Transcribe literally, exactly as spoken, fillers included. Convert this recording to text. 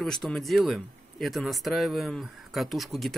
Первое, что мы делаем, это настраиваем катушку гитары.